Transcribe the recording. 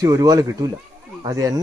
ഒരുപോലെ കിട്ടൂല. അത്.